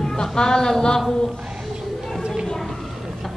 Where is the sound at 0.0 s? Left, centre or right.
Centre.